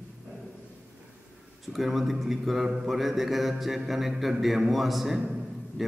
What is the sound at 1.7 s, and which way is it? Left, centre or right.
A man's voice, centre.